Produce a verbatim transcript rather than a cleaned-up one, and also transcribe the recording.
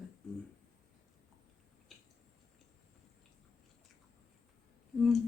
Mm.